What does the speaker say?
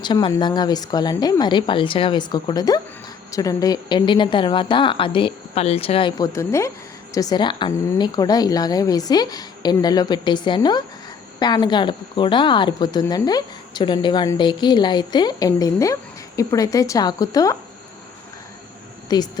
కొంచెం మందంగా వేసుకోవాలండి, మరీ పల్చగా వేసుకోకూడదు. చూడండి, ఎండిన తర్వాత అది పల్చగా అయిపోతుంది. చూసారా, అన్నీ కూడా ఇలాగే వేసి ఎండలో పెట్టేశాను. ప్యాన్ గడప కూడా ఆరిపోతుందండి. చూడండి, వన్ డేకి ఇలా అయితే ఎండింది. ఇప్పుడైతే చాకుతో తీస్తూ.